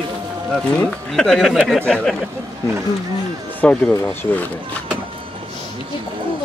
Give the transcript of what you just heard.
似たようなやつやろ。うん。サーキットで走れるね。